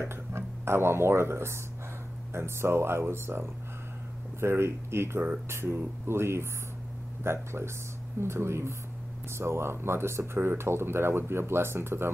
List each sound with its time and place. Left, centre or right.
0.0 s speech: right